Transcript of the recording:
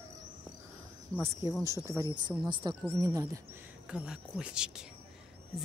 В Москве вон что творится. У нас такого не надо. Колокольчики.